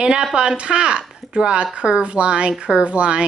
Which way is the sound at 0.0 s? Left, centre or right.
Centre.